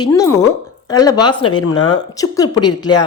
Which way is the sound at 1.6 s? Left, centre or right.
Left.